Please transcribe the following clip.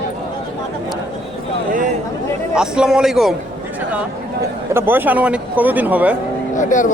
আসসালামু আলাইকুম। এটা বয়স আনুমানিক কতদিন হবে?